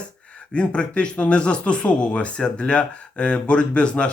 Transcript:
Він практично не застосовувався для боротьби з нашими.